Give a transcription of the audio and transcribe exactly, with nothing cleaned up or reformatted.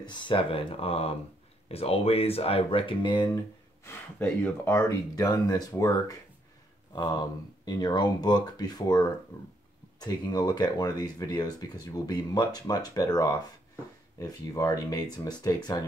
Seven. Um, as always, I recommend that you have already done this work um, in your own book before taking a look at one of these videos, because you will be much, much better off if you've already made some mistakes on your